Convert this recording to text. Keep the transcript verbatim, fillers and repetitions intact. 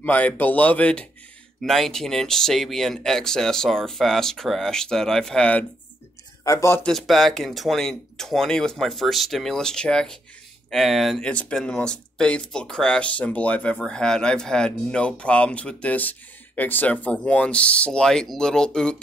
My beloved nineteen inch Sabian X S R Fast Crash that I've had. I bought this back in twenty twenty with my first stimulus check, and it's been the most faithful crash cymbal I've ever had. I've had no problems with this except for one slight little oops.